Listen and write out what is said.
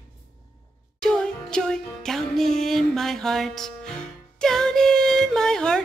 Joy, joy, down in my heart, down in my heart.